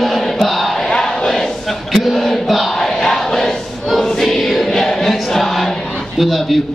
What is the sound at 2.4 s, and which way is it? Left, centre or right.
Crowd, centre.